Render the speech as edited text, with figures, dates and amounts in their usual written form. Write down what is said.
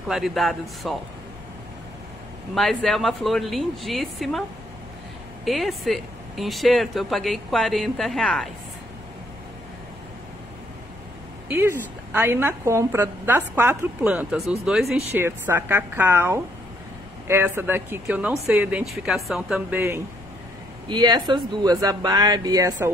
Claridade do sol. Mas é uma flor lindíssima. Esse enxerto eu paguei R$ 40. E aí na compra das quatro plantas, os dois enxertos, a cacau, essa daqui que eu não sei a identificação também, e essas duas, a Barbie e essa